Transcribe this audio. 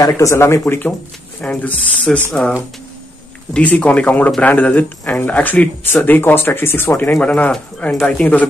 Characters எல்லாமே பிடிக்கும். And this is DC comic, அவங்களோட பிராண்ட் அது. And actually they cost actually 649, but ஆனால் and I think it was.